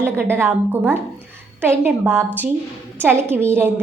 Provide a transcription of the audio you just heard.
Yarlagadda Ram Kumar, Pendem Babji, Chaliki Virendra.